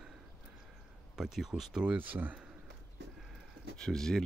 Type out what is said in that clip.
Потиху строится. Все зелень.